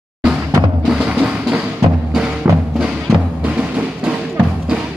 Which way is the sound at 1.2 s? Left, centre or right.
Centre.